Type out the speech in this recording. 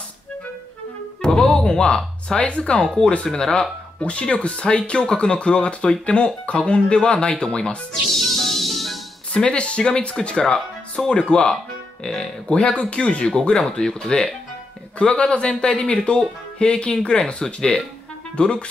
ババオウゴンはサイズ感を考慮するなら、推し力最強格のクワガタと言っても過言ではないと思います。爪でしがみつく力、走力は、595g ということで、クワガタ全体で見ると平均くらいの数値で、ドルク